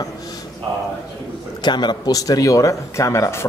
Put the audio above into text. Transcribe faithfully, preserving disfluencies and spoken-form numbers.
Camera posteriore, camera frontale.